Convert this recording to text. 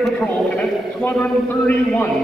Patrol Cadet Squadron 31.